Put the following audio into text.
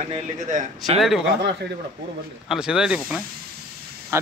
ಸೀದಾ ಹಿಡಿಬೇಕನ? ಅಲ್ಲ, ಸೀದಾ ಹಿಡಿಬೇಕನ?